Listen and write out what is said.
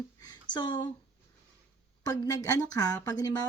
So, pag nag-ano ka, pag halimbawa